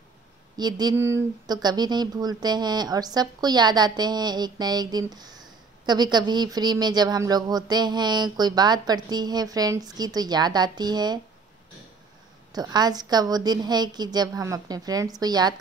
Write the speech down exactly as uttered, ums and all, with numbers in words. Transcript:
ये दिन तो कभी नहीं भूलते हैं और सबको याद आते हैं एक ना एक दिन। कभी कभी फ्री में जब हम लोग होते हैं, कोई बात पड़ती है फ्रेंड्स की तो याद आती है। तो आज का वो दिन है कि जब हम अपने फ्रेंड्स को याद।